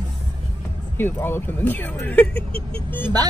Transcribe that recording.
He was all up in the camera. Bye.